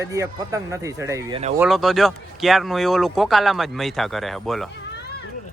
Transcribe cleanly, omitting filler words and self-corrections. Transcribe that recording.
હજી એક પતંગ નથી ચડાવી અને ઓલો તો જો ક્યારનું એ ઓલું કોકાલામાં જ મૈથા કરે છે, બોલો.